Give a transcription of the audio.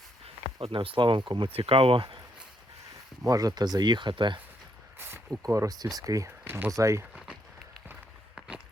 Одним словом, кому цікаво, можете заїхати у Коростівський музей.